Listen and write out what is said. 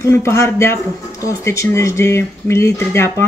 Pun un pahar de apă, 250 de mililitri de apă.